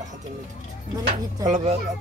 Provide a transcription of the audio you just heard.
Bari ii tahay.